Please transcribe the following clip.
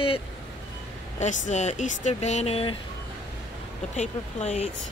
That's the Easter banner, the paper plates.